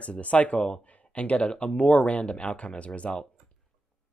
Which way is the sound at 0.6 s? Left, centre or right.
Left.